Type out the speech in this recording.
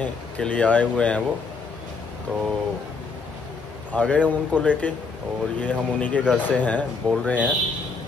के लिए आए हुए हैं वो, तो आ गए हम उनको लेके और ये हम उन्हीं के घर से हैं, बोल रहे हैं।